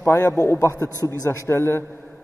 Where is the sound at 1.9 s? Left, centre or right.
Left.